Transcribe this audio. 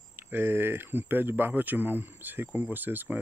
É um pé de barbatimão, não sei como vocês conhecem.